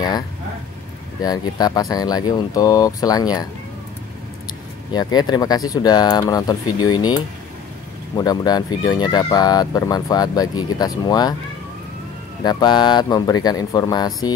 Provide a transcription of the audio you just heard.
Dan kita pasangin lagi untuk selangnya. Ya oke, terima kasih sudah menonton video ini. Mudah-mudahan videonya dapat bermanfaat bagi kita semua, dapat memberikan informasi.